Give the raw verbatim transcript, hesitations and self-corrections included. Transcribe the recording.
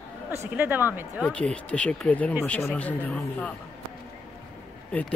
O şekilde devam ediyor. Peki, teşekkür ederim. Biz teşekkür ederiz. Başarılarınızın devamı dilerim. Sağ olun. Evet.